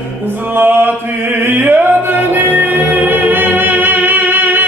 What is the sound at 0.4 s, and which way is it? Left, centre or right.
Music, right.